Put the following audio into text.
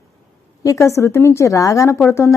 ఇక శృతిమించి రాగాన పడుతుందని.